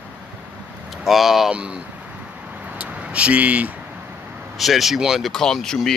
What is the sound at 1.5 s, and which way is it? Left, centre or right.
Speech, centre.